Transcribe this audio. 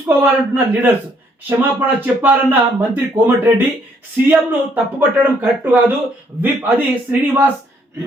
తీసుకోవాలంటున్న leaders. క్షమాపణ చెప్పాలన్న మంత్రి Komatireddy. సీఎంను తప్పుపట్టడం correct కాదు. విప్ అది శ్రీనివాస్.